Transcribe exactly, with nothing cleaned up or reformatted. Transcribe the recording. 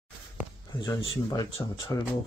회전 신발장 철거.